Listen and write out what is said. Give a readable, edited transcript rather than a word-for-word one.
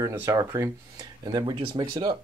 And the sour cream, and then we just mix it up.